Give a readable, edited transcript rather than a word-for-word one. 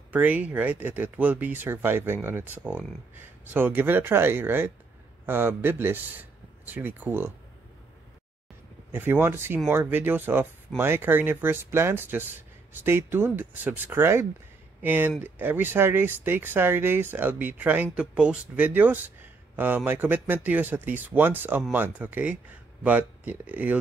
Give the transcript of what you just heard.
Prey, right? It will be surviving on its own. So give it a try, right? Byblis, it's really cool. If you want to see more videos of my carnivorous plants, just stay tuned, subscribe, and every Saturday, Steak Saturdays, I'll be trying to post videos. My commitment to you is at least once a month, okay? But you'll